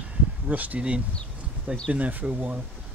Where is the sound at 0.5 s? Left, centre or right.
Right.